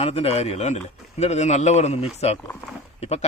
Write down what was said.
സാധനത്തിന്റെ കാര്യങ്ങൾ കണ്ടില്ലേ. എന്നിട്ട് ഇത് നല്ലപോലെ ഒന്ന് മിക്സ് ആക്കുക. ഇപ്പം.